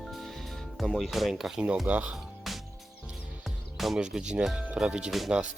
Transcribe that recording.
Na moich rękach i nogach. Mamy już godzinę prawie 19.